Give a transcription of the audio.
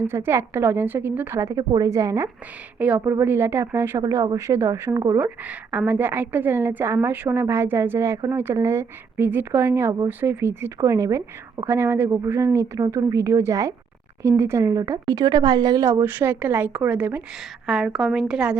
আছে, একটা লজেন্সও কিন্তু থালা থেকে পড়ে যায় না। এই অপূর্ব লীলাটা আপনারা সকলে অবশ্যই দর্শন করুন। আমাদের আরেকটা চ্যানেল আছে আমার সোনা ভাই, যারা যারা এখনও ওই চ্যানেলে ভিজিট করেনি অবশ্যই ভিজিট করে নেবেন। ওখানে আমাদের গোপুসোনার নিত্য নতুন ভিডিও যায়, হিন্দি চ্যানেল ওটা। ভিডিওটা ভালো লাগলে অবশ্যই একটা লাইক করে দেবেন আর কমেন্টে রাধা।